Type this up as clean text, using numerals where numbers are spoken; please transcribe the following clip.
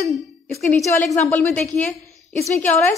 इसके नीचे वाले एग्जाम्पल में देखिए, इसमें क्या हो रहा है?